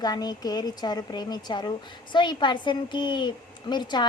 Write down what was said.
కానీ కేర్ ఇచ్చారు, ప్రేమ ఇచ్చారు. సో ఈ పర్సన్కి మీరు చాలా.